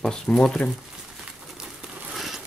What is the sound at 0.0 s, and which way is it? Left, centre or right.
Speech, centre.